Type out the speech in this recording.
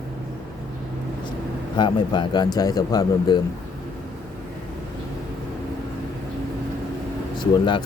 พระไม่ผ่านการใช้สภาพเดิมๆ ส่วนรา